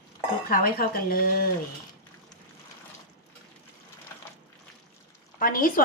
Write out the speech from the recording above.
คลุกเคล้าให้เข้ากันเลย ตอนนี้ส่วน